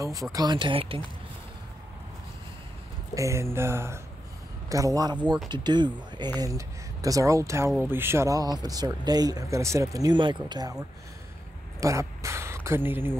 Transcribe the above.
For contacting, and got a lot of work to do, and because our old tower will be shut off at a certain date, I've got to set up the new microtower, but I couldn't need a new